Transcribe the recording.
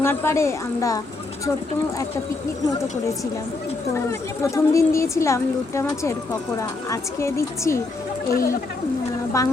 গঙ্গার পাড়ে আমরা ছোট্ট একটা পিকনিক মতো করেছিলাম। তো প্রথম দিন দিয়েছিলাম লুট্টা মাছের পকোড়া, আজকে দিচ্ছি এই।